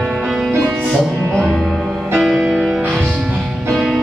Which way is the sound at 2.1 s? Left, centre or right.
Centre.